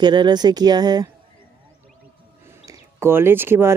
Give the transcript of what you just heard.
केरला से किया है। कॉलेज के बारे।